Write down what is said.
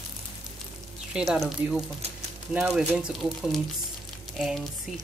Straight out of the oven. Now we're going to open it and see.